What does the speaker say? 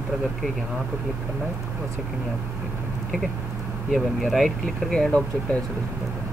करके यहाँ पे क्लिक करना है और सेकंड यहाँ पे क्लिक करना है, ठीक है। ये बन गया। राइट क्लिक करके and object isolation कर देना।